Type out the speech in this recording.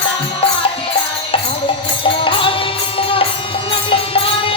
Hare Krishna, Hare Krishna, Krishna Krishna, Hare.